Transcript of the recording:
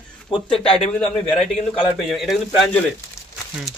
প্রত্যেকটা আইটেম কিন্তু আপনি ভ্যারাইটি কিন্তু কালার পেয়ে যাবেন। এটা কিন্তু প্রাঞ্জলের।